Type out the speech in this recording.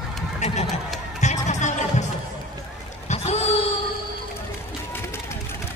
다 같이 박수 한번 해요, 박수. 박수!